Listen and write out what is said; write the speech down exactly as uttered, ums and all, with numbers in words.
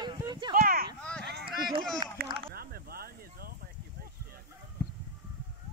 Bramę walnie, zobacz jakie wejście.